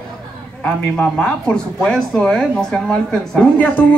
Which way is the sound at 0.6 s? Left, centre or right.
Centre.